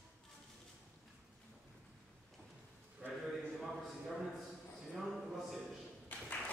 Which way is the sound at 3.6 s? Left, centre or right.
Centre.